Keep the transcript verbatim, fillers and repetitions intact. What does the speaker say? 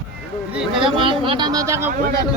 ఇది.